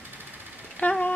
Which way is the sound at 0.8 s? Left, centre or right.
Left.